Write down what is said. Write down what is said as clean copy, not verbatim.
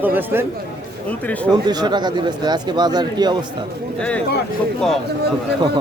তো বেচলেন? 2900 টাকা দিয়ে বেচলেন। আজকে বাজার কি অবস্থা? খুব কম।